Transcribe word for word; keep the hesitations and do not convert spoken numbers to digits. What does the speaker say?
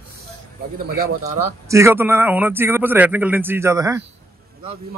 बाकी तो मजा बहुत आ रहा। ठीक है तो ना होना चाहिए, तो बस रेट निकलनी चाहिए ज्यादा है।